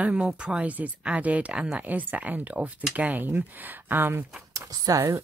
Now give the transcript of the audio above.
No more prizes added, and that is the end of the game. So